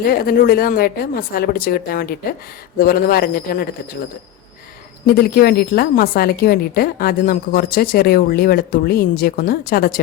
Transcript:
അതിന്റെ ഉള്ളിൽ നന്നായിട്ട് മസാല പിടിച്ച് കിട്ടാൻ വേണ്ടിയിട്ട് അതുപോലെ ഒന്ന് വരഞ്ഞിട്ടാണ് എടുത്തിട്ടുള്ളത്. ഇനി ഇതിലേക്ക് വേണ്ടിയിട്ടുള്ള മസാലയ്ക്ക് വേണ്ടിയിട്ട് ആദ്യം നമുക്ക് കുറച്ച് ചെറിയ ഉള്ളി, വെളുത്തുള്ളി, ഇഞ്ചിയൊക്കെ ഒന്ന് ചതച്ചെടുക്കാം.